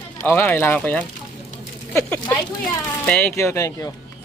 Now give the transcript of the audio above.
Oo nga, kailangan ko yan. Bye, kuya. Thank you, thank you.